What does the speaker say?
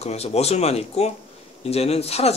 그러면서 머슬만 있고 이제는 사라져.